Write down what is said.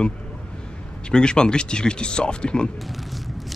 Ich bin gespannt. Richtig, richtig saftig, Mann.